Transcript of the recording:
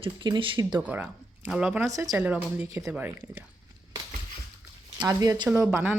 Zucchini সিদ্ধ করা, আর লবণ আছে, চাইলে লবণ দিয়ে খেতে পারি। এটা আর দিয়ে হচ্ছিলো বানানা।